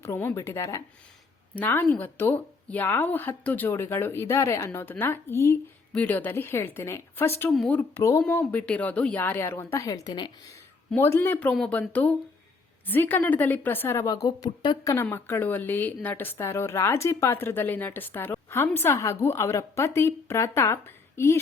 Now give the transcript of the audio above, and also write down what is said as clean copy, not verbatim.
Promo ಬಿಟ್ಟಿದ್ದಾರೆ. ನಾನಿವತ್ತು ಯಾವ 10 ಜೋಡಿಗಳು ಇದ್ದಾರೆ ಅನ್ನೋದನ್ನ ಈ ವಿಡಿಯೋದಲ್ಲಿ ಹೇಳ್ತೀನಿ. ಫಸ್ಟ್ 3 ಪ್ರೋಮೋ ಬಿಟ್ಟಿರೋದು ಯಾರ್ಯಾರು ಅಂತ ಹೇಳ್ತೀನಿ. ಮೊದಲನೇ ಪ್ರೋಮೋ ಬಂತು ಜೀ ಕನ್ನಡದಲ್ಲಿ ಪ್ರಸಾರವಾಗೋ ಪುಟ್ಟಕ್ಕನ ಮಕ್ಕಳು ಅಲ್ಲಿ ನಟಿಸ್ತಾರೋ, ರಾಜಿ ಪಾತ್ರದಲ್ಲಿ ನಟಿಸ್ತಾರೋ ಹಂಸ ಹಾಗೂ ಅವರ ಪತಿ ಪ್ರತಾಪ್ ಈ.